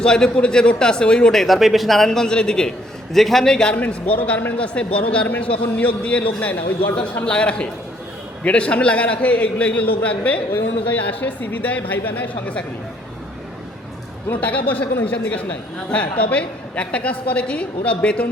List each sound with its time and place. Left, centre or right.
0.0 s speech: centre
3.8 s a man's voice: left
4.5 s a man's voice: left
14.3 s a man's voice: left